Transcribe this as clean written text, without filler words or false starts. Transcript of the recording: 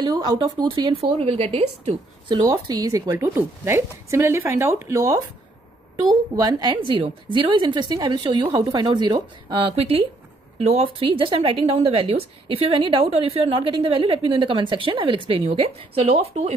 Out of 2, 3 and 4 we will get is 2. So low of 3 is equal to 2, right? Similarly, find out low of 2, 1 and 0. 0 is interesting. I will show you how to find out 0 quickly. Low of 3, just I'm writing down the values. If you have any doubt or if you are not getting the value, let me know in the comment section. I will explain you, okay? So low of 2,